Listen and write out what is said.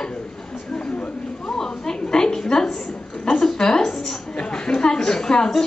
Oh, thank you. That's a first. We've had crowds.